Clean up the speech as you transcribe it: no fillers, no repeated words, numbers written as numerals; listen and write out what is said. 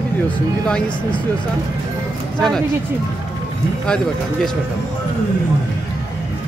Biliyorsun Gül, hangisini istiyorsan sen Ben de aç. geçeyim. Hadi bakalım, geç bakalım.